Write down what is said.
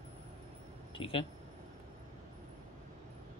ठीक है।